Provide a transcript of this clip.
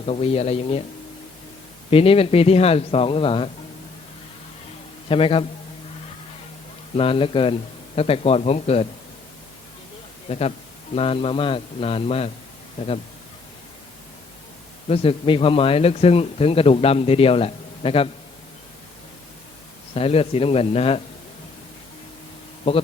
กวีอะไรอย่างเงี้ย ปีนี้เป็นปีที่52หรือเปล่าฮะ ใช่ไหมครับ นานเหลือเกินตั้งแต่ก่อนผมเกิด นะครับนานมามากนานมากนะครับ รู้สึกมีความหมายลึกซึ้งถึงกระดูกดำทีเดียวแหละนะครับ สายเลือดสีน้ำเงินนะฮะ